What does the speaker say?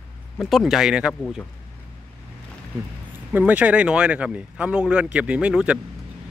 มันต้นใหญ่นะครับคุณผู้ชม มันไม่ใช่ได้น้อยนะครับนี่ทำโรงเรือนเก็บนี่ไม่รู้จะ